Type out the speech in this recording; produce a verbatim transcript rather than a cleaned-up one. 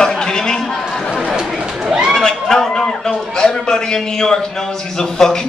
Fucking kidding me? I've been like, no, no, no. Everybody in New York knows he's a fucking